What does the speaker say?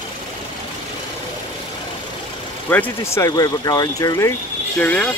Where did you say we were going, Julie? Julia?